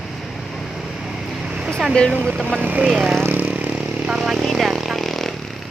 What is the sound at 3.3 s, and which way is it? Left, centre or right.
Vehicle, right.